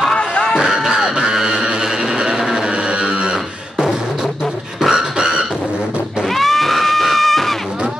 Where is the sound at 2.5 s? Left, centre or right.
Right.